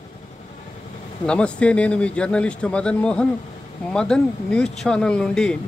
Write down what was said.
నమస్తే, నేను మీ journalist Madan Mohan, Madan news channel నుండి.